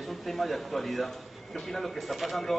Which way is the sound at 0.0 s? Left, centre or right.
Centre.